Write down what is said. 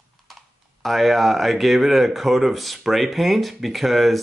I gave it a coat of spray paint because